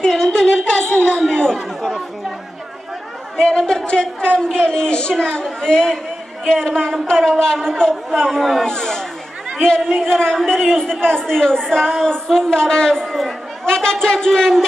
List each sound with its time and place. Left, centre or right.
0.0 s chatter: centre
1.8 s speech: centre
3.3 s a woman's voice: centre
8.3 s speech: centre
8.6 s a woman's voice: centre
10.0 s a woman's voice: centre